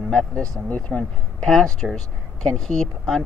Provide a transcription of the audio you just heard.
Methodist and Lutheran pastors can heap